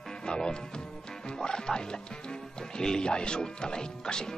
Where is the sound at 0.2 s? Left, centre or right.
Left.